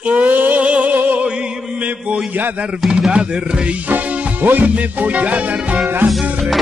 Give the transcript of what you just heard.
Hoy me voy a dar vida de rey, hoy me voy a dar vida de rey.